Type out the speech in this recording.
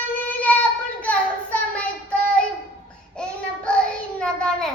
Label സമയത്ത് ഇന്നതാണ്.